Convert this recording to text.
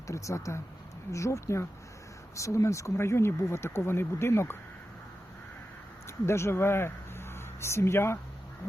30 жовтня в Солом'янському районі був атакований будинок, де живе сім'я.